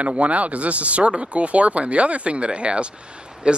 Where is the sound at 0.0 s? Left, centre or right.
Right.